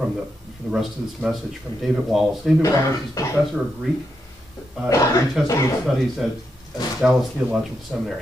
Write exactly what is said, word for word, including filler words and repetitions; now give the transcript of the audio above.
From the, for the rest of this message from David Wallace. David Wallace is professor of Greek uh, and New Testament Studies at, at Dallas Theological Seminary.